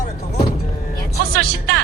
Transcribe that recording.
헛설 씻다.